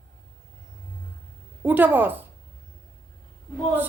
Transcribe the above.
উঠে বস। বস।